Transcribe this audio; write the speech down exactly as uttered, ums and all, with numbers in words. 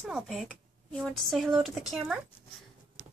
Small pig, you want to say hello to the camera?